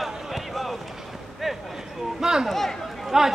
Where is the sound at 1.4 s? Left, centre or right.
Centre.